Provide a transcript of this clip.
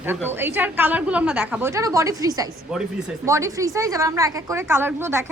তো এইটার কালারগুলো আমরা দেখাবো। এটারও body free size. Body free size. Body free size. এবার আমরা এক এক করে কালারগুলো।